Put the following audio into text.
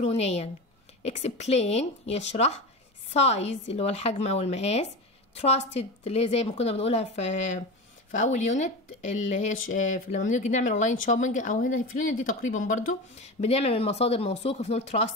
إلكترونيا. Explain يشرح، size اللي هو الحجم أو المقاس، trusted اللي هي زي ما كنا بنقولها في أول unit، اللي هي لما بنيجي نعمل online shopping، أو هنا في ال unit دي تقريبا برضو بنعمل من مصادر موثوقة، فنقول trust.